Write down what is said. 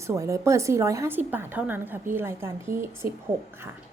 สวยๆเลยเปิด 450 บาทเท่านั้นค่ะพี่รายการที่ 16 ค่ะ